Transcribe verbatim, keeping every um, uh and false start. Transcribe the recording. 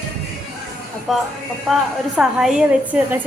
അപ്പോൾ പപ്പ ഒരു സഹായിയെ വെച്ച്.